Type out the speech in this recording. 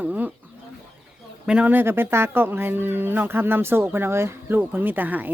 แม่น้องเนยก็เป็นตากล้องให้น้องคำนำโศกพี่น้องเอ้ยลูกเพิ่นมีแต่หาย